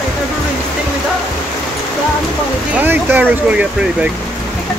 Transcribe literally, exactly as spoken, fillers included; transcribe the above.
Everybody stay with us. Sa ano ba? I think Tyrone's going to get pretty big.